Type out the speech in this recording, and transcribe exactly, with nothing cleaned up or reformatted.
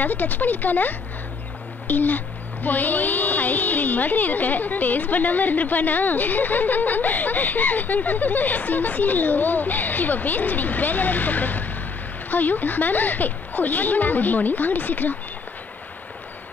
அது டச் பண்ணிருக்கானா? இல்ல. ஐஸ்கிரீம் மாதிரி இருக்க, டேஸ்ட் பண்ணாம இருந்திருப்பானா? Sincere love. இவ வேஸ்ட், நீ வேற யாராவது கூப்பிடு. ஐயோ ma'am, good morning. வாங்கடி சீக்கிரம்.